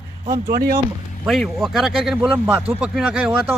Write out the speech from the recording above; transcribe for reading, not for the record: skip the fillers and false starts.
આમ જોની આમ ભાઈ ઓકારા કરી કરીને બોલે, માથું પકવી નાખે એવા તો.